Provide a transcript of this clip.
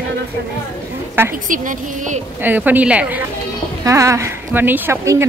ไป อีก10 นาที เออพอดีแหละ วันนี้ช้อปปิ้งกัน